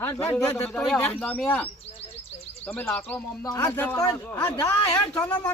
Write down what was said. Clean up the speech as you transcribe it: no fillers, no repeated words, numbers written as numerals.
હા, જા, જતો જા. અમદામિયા. તમે લાકડો અમદાવાદ હા, જતો હા, જા હેડ સોનો.